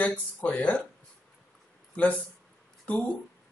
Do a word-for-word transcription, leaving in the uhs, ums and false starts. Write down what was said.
X square plus two.